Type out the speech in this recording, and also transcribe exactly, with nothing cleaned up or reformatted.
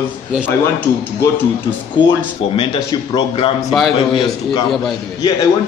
Yeah. I want to, to go to, to schools for mentorship programs in five By the way, yeah, years to come. yeah, by the way. Yeah, I want.